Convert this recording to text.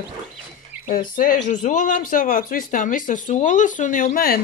Sēžu uz olām, savācu vistām visas olas un jau mēnesi.